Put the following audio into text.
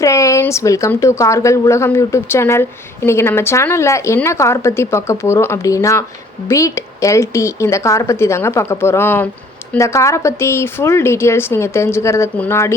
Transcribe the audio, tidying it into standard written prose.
Friends, welcome to கார்கள் உலகம் YouTube channel. இன்றைக்கி நம்ம சேனலில் என்ன கார் பற்றி பார்க்க போகிறோம் அப்படின்னா, பீட் எல்டி இந்த காரை பற்றி தாங்க பார்க்க போகிறோம். இந்த காரை பற்றி ஃபுல் டீட்டெயில்ஸ் நீங்கள் தெரிஞ்சுக்கிறதுக்கு முன்னாடி